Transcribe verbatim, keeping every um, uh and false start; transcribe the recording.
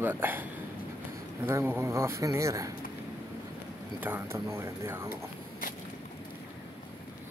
Beh, vedremo come va a finire. Intanto noi andiamo.